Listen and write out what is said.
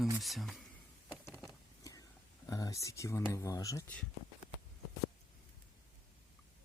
Дивимося, скільки вони важать.